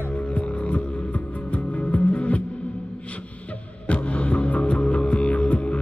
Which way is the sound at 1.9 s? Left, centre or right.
Left.